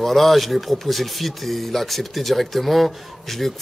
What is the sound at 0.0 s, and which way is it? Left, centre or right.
Speech, centre.